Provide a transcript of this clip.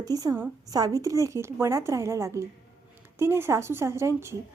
पतीसह सावित्री देखील वनात राहायला लागली. तिने सासू सासऱ्यांची.